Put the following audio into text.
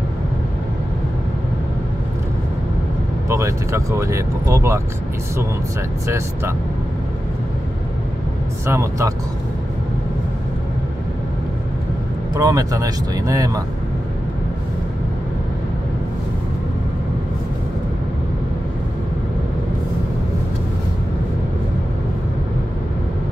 Pogledajte kako ovo lijepo, oblak i sunce, cesta, samo tako. Prometa nešto i nema.